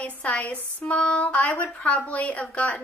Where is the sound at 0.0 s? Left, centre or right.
Left.